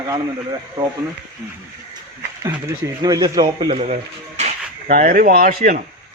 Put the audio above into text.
കാണുന്നുണ്ടല്ലോ ടോപ്പിന്ന്. പിന്നെ ഷീറ്റിന് വലിയ സ്ലോപ്പില്ലല്ലോ അല്ലേ? കയറി വാഷ് ചെയ്യണം.